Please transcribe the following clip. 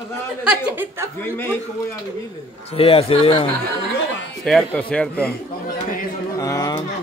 Yo en México voy a vivir, le digo. Sí, así digo. Cierto, cierto. Ah.